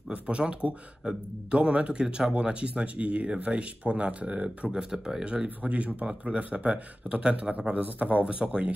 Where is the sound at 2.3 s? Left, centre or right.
Right.